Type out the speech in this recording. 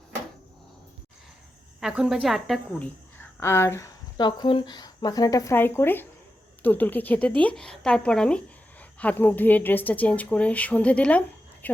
এখন বাজে 8:20, আর তখন মাখানাটা ফ্রাই করে তুলতুলকে খেতে দিয়ে তারপর আমি হাত মুখ ধুয়ে ড্রেসটা চেঞ্জ করে সন্ধে দিলাম।